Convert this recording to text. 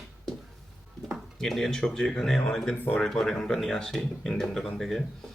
Indian সবজি এখানে অনেকদিন পরে পরে আমরা নিয়ে আসি ইন্ডিয়ান দোকান থেকে।